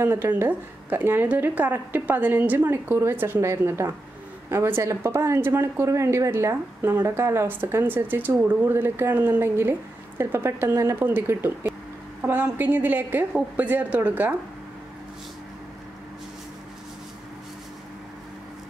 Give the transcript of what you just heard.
വന്നിട്ടുണ്ട്. ഞാനിതൊരു കറക്റ്റ് 15 മണിക്കൂർ വെച്ചിട്ടുണ്ടായിരുന്നു കേട്ടോ. അപ്പോൾ ചിലപ്പോൾ 15 മണിക്കൂർ വേണ്ടി വരില്ല, നമ്മുടെ കാലാവസ്ഥക്കനുസരിച്ച് ചൂട് കൂടുതലൊക്കെ ആണെന്നുണ്ടെങ്കിൽ ചിലപ്പോൾ പെട്ടെന്ന് തന്നെ പൊന്തി കിട്ടും. അപ്പോൾ നമുക്കിനി ഇതിലേക്ക് ഉപ്പ് ചേർത്ത് കൊടുക്കാം.